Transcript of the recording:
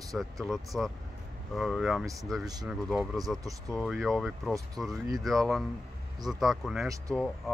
Posetilaca, ja mislim da je više nego dobra, zato što je ovaj prostor idealan za tako nešto.